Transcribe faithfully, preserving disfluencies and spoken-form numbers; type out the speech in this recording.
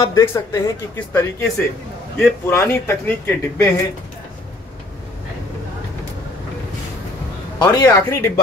आप देख सकते हैं कि किस तरीके से ये पुरानी तकनीक के डिब्बे हैं और ये आखिरी डिब्बा।